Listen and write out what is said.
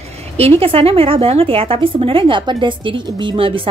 Ini kesannya merah banget ya, tapi sebenarnya nggak pedas. Jadi Bima bisa